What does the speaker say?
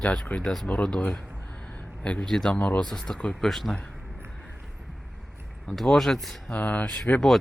Дядько йде з бородою, як в Діда Мороза з такою пишною. Dworzec.